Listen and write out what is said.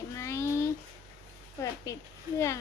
ไหม เปิดปิดเครื่อง